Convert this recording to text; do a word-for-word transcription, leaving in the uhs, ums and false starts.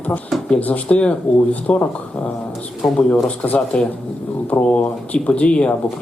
Як завжди, у вівторок е, спробую розказати про ті події або про